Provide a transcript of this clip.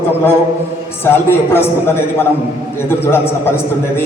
Salary ఎప్పుడు వస్తుందనేది మనం ఎదురు చూడాల్సిన పరిస్థితి ఉండేది.